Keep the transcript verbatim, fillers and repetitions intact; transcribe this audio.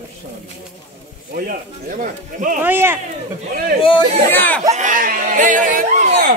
Oh iya. Oh iya. Oh iya.